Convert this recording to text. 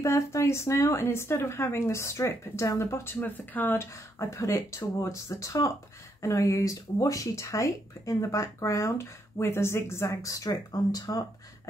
Birthdays now, and instead of having the strip down the bottom of the card, I put it towards the top, and I used washi tape in the background with a zigzag strip on top.